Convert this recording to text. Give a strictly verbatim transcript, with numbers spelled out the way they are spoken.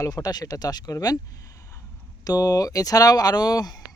ফোটা, সেটা চাষ করবেন। তো এছাড়াও আরও।